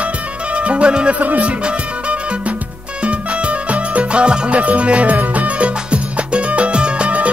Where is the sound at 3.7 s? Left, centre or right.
Right.